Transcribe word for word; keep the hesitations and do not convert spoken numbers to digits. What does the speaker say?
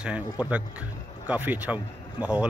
हैं, ऊपर तक काफ़ी अच्छा माहौल।